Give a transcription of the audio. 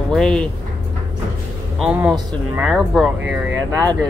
Way almost in Marlboro area. That